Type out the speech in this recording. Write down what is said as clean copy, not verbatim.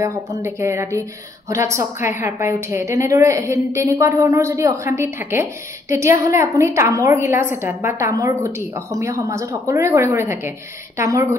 সপোন দেখে, ৰাতি হঠাৎ চক খাই সাৰ পাই উঠে, তেনেদৰে তেনেকুৱা ধৰণৰ যদি অশান্তি থাকে, তেতিয়াহ'লে আপুনি তামৰ গিলাচ এটাত বা তামৰ ঘটি, অসমীয়া সমাজত সকলোৰে ঘৰে ঘৰে থাকে তামৰ।